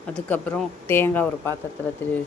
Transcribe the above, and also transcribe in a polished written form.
அதுக்கப்புறம் தேங்காய் ஒரு பாத்திரத்தில் திருவி.